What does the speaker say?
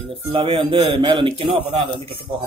இது ஃபுல்லாகவே வந்து மேலே நிற்கணும், அப்போ தான் அது வந்து கெட்டு போகாம.